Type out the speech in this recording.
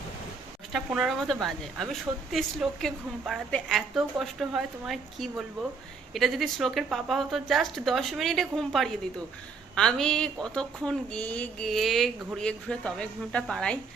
10টা 15 মতো বাজে। আমি সত্যি শ্লোককে ঘুম পাড়াতে এত কষ্ট হয় তোমায় কি বলবো। এটা যদি শ্লোকের পাপা হতো জাস্ট 10 মিনিটে ঘুম পাড়িয়ে দিত। আমি কতক্ষণ গিয়ে গিয়ে ঘুরিয়ে ঘুরে তবে ঘুমটা পাড়াই।